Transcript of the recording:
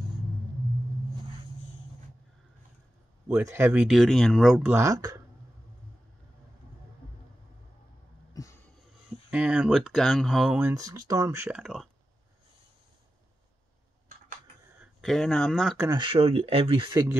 With Heavy Duty and Roadblock. And with Gung Ho and Storm Shadow. Okay, now I'm not going to show you every figure.